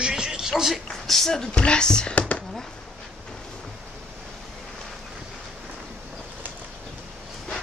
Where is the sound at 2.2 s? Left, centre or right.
Left.